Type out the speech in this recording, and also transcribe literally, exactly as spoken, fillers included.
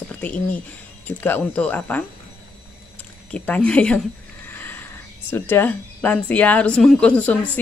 Seperti ini juga untuk apa? Kitanya yang sudah lansia harus mengkonsumsi.